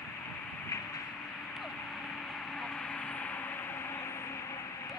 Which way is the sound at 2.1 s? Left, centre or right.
Centre.